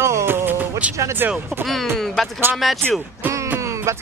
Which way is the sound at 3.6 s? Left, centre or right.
Right.